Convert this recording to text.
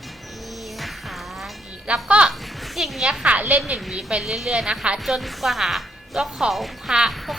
นี่นะคะนี่แล้วก็อย่างเงี้ยค่ะเล่นอย่างนี้ไปเรื่อยๆนะคะ จนกว่าตัวของพระพวก